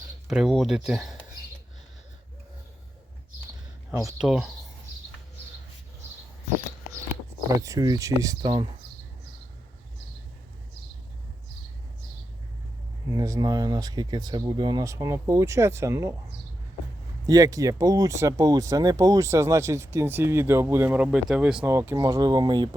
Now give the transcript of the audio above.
Приводити авто в працюючий стан. Не знаю, наскільки це буде у нас воно получаться, ну як є, получиться, получиться. Не получиться, значить, в кінці відео будемо робити висновок і, можливо, ми її.